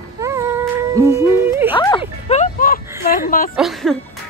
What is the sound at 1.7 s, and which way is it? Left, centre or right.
Speech, centre.